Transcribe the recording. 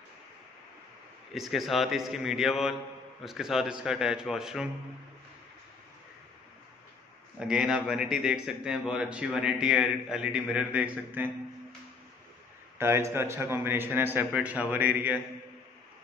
इसके साथ इसकी मीडिया वॉल, उसके साथ इसका attach washroom. Again आप वैनिटी देख सकते हैं, बहुत अच्छी वैनिटी है, एलईडी मिरर देख सकते हैं। टाइल्स का अच्छा कॉम्बिनेशन है, separate shower area है।